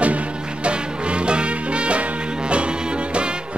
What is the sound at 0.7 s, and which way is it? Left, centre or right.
Music, right.